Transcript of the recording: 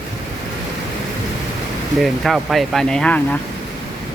เดินเข้าไปภายในห้างนะ